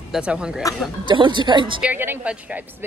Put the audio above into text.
That's how hungry I am. Don't judge. We are getting fudge stripes.